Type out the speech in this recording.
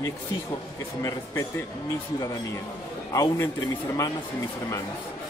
Y exijo que se me respete mi ciudadanía, aún entre mis hermanas y mis hermanos.